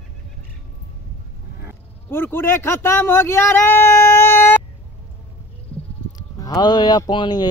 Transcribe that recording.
कुरकुरे खत्म हो गया रे। हाँ या पानी।